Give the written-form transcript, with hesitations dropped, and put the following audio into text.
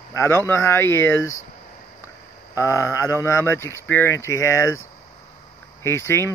I don't know how he is. I don't know how much experience he has. He seems